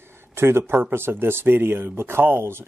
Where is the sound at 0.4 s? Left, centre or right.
Right.